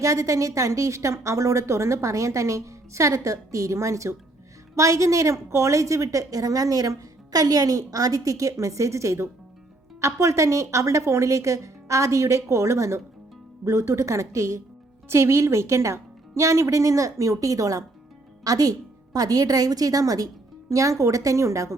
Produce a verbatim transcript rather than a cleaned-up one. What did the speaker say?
വൈകാതെ തന്നെ തന്റെ ഇഷ്ടം അവളോട് തുറന്നു പറയാൻ തന്നെ ശരത്ത് തീരുമാനിച്ചു. വൈകുന്നേരം കോളേജ് വിട്ട് ഇറങ്ങാൻ നേരം കല്യാണി ആദിത്യയ്ക്ക് മെസ്സേജ് ചെയ്തു. അപ്പോൾ തന്നെ അവളുടെ ഫോണിലേക്ക് ആദിയുടെ കോള് വന്നു. ബ്ലൂടൂത്ത് കണക്ട് ചെയ്യ്, ചെവിയിൽ വയ്ക്കണ്ട, ഞാൻ ഇവിടെ നിന്ന് മ്യൂട്ട് ചെയ്തോളാം. അതെ, പതിയെ ഡ്രൈവ് ചെയ്താൽ മതി, ഞാൻ കൂടെ തന്നെ ഉണ്ടാകും.